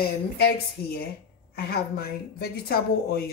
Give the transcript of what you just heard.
Eggs here. I have my vegetable oil.